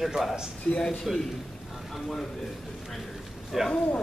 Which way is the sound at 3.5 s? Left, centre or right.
Centre.